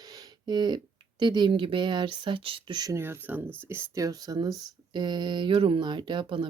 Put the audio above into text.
Dediğim gibi eğer saç düşünüyorsanız, istiyorsanız yorumlarda bana